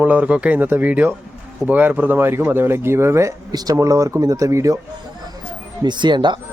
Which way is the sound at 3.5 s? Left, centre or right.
Right.